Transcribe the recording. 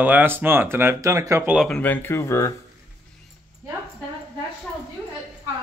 Last month, and I've done a couple up in Vancouver. Yep, that shall do it.